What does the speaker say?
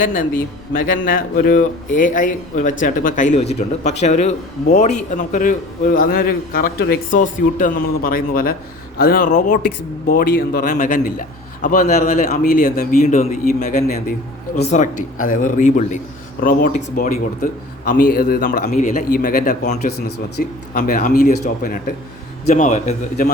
Megan എന്ത് ചെയ്യും? മെഗനെ ഒരു AI വെച്ചായിട്ട് ഇപ്പോൾ കയ്യിൽ വെച്ചിട്ടുണ്ട്. പക്ഷേ ഒരു ബോഡി നമുക്കൊരു അതിനൊരു കറക്റ്റ് ഒരു എക്സോ സ്യൂട്ട് നമ്മളൊന്ന് പറയുന്ന പോലെ അതിന് റോബോട്ടിക്സ് ബോഡി എന്ന് പറയാൻ മെഗനില്ല. അപ്പോൾ എന്താ പറഞ്ഞാൽ അമീലിയ എന്താ വീണ്ടും എന്ത് ഈ മെഗനെ എന്ത് ചെയ്യും? റിസറക്റ്റ് ചെയ്യും, അതായത് റീബിൽഡ് ചെയ്യും. റോബോട്ടിക്സ് ബോഡി കൊടുത്ത് ഇത് നമ്മുടെ അമീലിയല്ല, ഈ മെഗന്റെ കോൺഷ്യസ്നെസ് വെച്ച് അമീലിയ സ്റ്റോപ്പ് ചെയ്യാനായിട്ട് ജമ.